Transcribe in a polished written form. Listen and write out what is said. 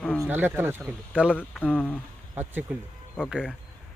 తెల్లెత్తనం చిక్కుళ్ళు. తెల్ల పచ్చి చిక్కుళ్ళు. ఓకే.